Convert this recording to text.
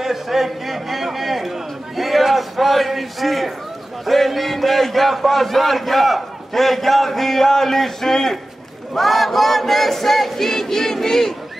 Έχει γίνει η ασφάλιση, δεν είναι για παζάρια και για διάλυση. Βαγόνες έχει γίνει.